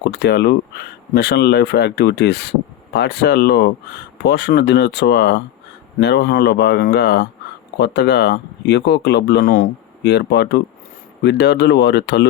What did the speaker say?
కృత్యాలు, machine life activities. పాఠశాలలో పోషణ దినోత్సవ నిర్వహణలో భాగంగా కొత్తగా ఎకో క్లబ్లను ఏర్పాటు, విద్యార్థులు వారి తల్లు.